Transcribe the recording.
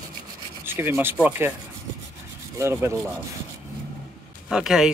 Just giving my sprocket a little bit of love. Okay,